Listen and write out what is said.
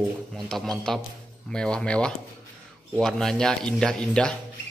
Mantap-mantap, mewah-mewah, warnanya indah-indah.